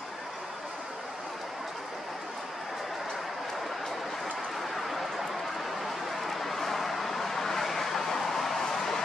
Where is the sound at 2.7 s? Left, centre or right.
Centre.